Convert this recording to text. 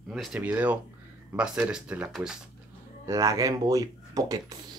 En este video va a ser la Game Boy Pocket.